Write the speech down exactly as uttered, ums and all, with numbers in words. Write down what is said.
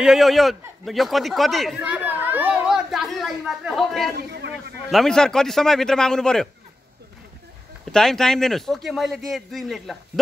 यो यो यो यो कति कति नवीन सर कति समयभित्रमा आउनु पर्यो? टाइम टाइम दिनुहोस्। ओके, मैले दिएँ दुई मिनट। ल।